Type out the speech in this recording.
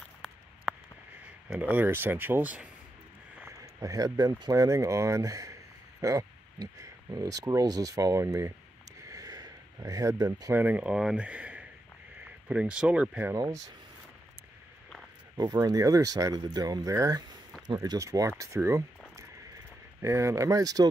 And other essentials. I had been planning on, oh, one of the squirrels is following me. I had been planning on putting solar panels over on the other side of the dome there, where I just walked through. And I might still